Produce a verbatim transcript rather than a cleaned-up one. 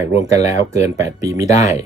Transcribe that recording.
รวมกันแล้วเกิน แปด ปีมิได้